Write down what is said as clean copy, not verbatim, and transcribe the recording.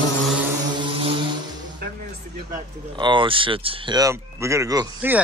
10 minutes to get back to the. Oh shit. Yeah, we gotta go. Look at that.